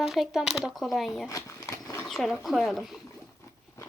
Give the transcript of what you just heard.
Dezenfektan, bu da kolonya. Şöyle koyalım.